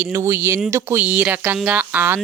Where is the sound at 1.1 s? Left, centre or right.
Right.